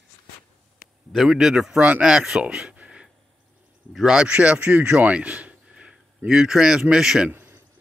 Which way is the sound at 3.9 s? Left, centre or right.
Centre.